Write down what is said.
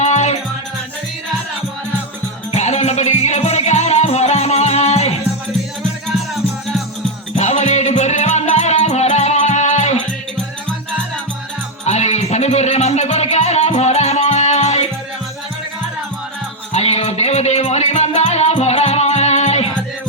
కారన్నపడి కొరక రామ రామాయ్. కావలేడు గొర్రె మంద రామ రామాయ్. అది సమి గొర్రె మంద కొరక రామ రామాయ్. అయ్యో దేవదేవోని మంద రామ రామాయ్.